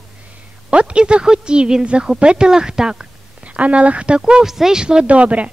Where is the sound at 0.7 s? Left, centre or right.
Right.